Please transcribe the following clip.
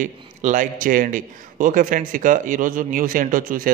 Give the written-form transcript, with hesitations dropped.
Like చేయండి. Okay friends, ఇక ఈరోజు న్యూస్ ఏంటో చూసే.